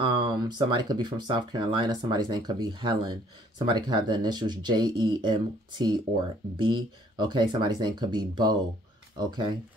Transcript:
Somebody could be from South Carolina. Somebody's name could be Helen. Somebody could have the initials J, E, M, T, or B. Okay. Somebody's name could be Bo. Okay.